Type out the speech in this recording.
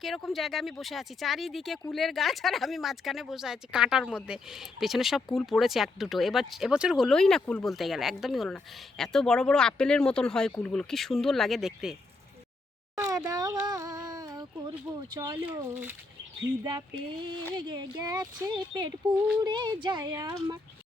কিরকম জায়গায় আমি বসে আছি, চারিদিকে কুলের গাছ আর আমি মাঝখানে বসে আছি কাঁটার মধ্যে। পেছনে সব কুল পড়েছে এক দুটো। এবছর হলোই না কুল বলতে গেলে, একদমই হলো না। এত বড় বড় আপেলের মতন হয় কুলগুলো, কি সুন্দর লাগে দেখতে। দাওয়া করবো চলো, খিদা পেয়ে গেছে, পেট পুড়ে যায় আমার।